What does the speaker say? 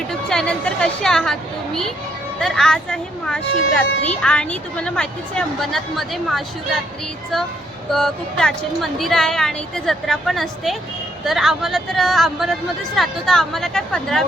YouTube channel. तर कसे आहात तुम्ही? तर आज आहे महाशिवरात्री आणि तुम्हाला माहितीच आहे, अंबरनाथमध्ये महाशिवरात्रीचं खूप प्राचीन मंदिर आहे आणि इथे जत्रा पण असते. तर आम्हाला तर अंबरनाथमध्येच राहतो, तर आम्हाला काय 15